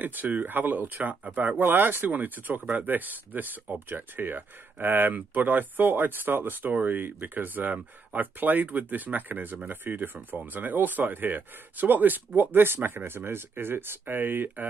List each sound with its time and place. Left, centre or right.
0.0 s speech: right
1.6 s speech: right